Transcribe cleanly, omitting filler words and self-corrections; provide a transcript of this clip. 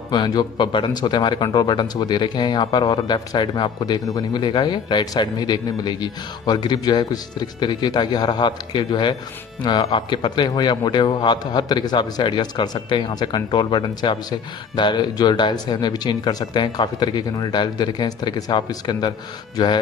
जो बटन्स होते हैं हमारे कंट्रोल बटन्स वो दे रखे हैं यहाँ पर, और लेफ्ट साइड में आपको देखने को नहीं मिलेगा, ये राइट साइड में ही देखने मिलेगी। और ग्रिप जो है कुछ इस तरीके ताकि हर हाथ के जो है आपके पतले हो या मोटे हो हाथ, हर तरीके से आप इसे एडजस्ट कर सकते हैं। यहाँ से कंट्रोल बटन से आप इसे डायल जो डायल्स है उन्हें भी चेंज कर सकते हैं। काफ़ी तरीके के उन्होंने डायल दे रखे हैं। इस तरीके से आप इसके अंदर जो है।